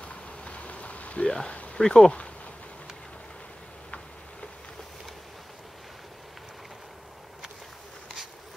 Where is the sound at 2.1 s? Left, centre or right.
Left.